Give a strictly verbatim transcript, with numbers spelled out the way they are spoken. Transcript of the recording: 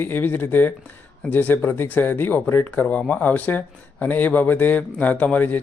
એવી જ રીતે જે છે પ્રતીક્ષા યાદી ઓપરેટ કરવામાં આવશે અને એ બાબતે તમારી જે.